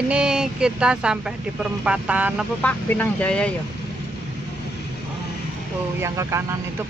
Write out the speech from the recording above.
Ini kita sampai di perempatan apa Pak? Pinang Jaya ya. Tuh yang ke kanan itu.